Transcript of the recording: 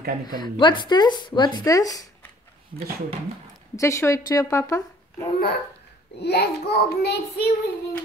Mechanical. What's this? What's this? Just show it me. Just show it to your papa. Mama, let's go open and see what's in.